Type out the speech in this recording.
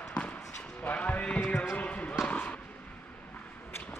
By a little too much.